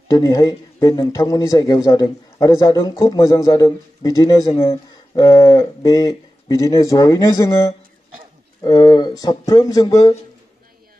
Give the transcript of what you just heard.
दिनैहाय बे नोंथांमोननि जायगायाव जादों आरो जादों, खुब मोजां जादों। बिदिनो जोङो बे बिदिनो जयैनो जोङो साफ्रोमजोंबो।